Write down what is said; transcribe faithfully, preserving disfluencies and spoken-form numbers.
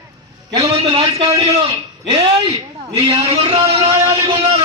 ಕೆಲವೊಂದು ರಾಜಕಾರಣಿಗಳು, ಏಯ್, ನೀ ಯಾರು?